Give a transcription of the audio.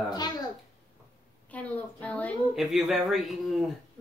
Cantaloupe. Cantaloupe melon. If you've ever eaten